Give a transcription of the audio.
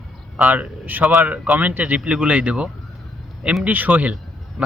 আর সবার কমেন্টের রিপ্লাইগুলোই দেবো। এমডি সোহেল।